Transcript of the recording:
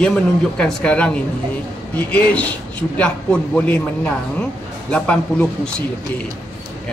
Ia menunjukkan sekarang ini PH sudah pun boleh menang 80 kerusi lebih.